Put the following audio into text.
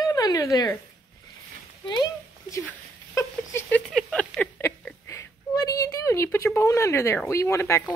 Under there? Hey? What you do under there? What are you doing? You put your bone under there. Oh, you want it back.